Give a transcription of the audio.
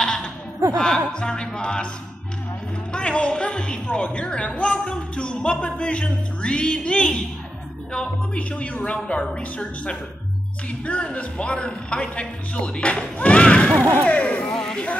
Sorry, boss. Hi-ho, Kermit the Frog here, and welcome to MuppetVision 3D. Now, let me show you around our research center. See, here in this modern high-tech facility...